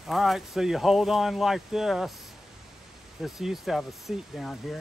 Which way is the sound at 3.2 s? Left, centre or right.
Centre.